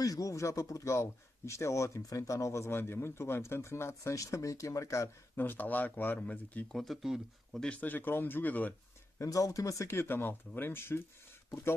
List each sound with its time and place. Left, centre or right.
0.0 s speech: left
5.4 s speech: left
6.7 s speech: centre
7.8 s speech: left
9.2 s speech: left
9.8 s speech: left